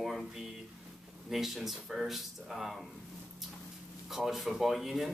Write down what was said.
Formed the nation's first college football union.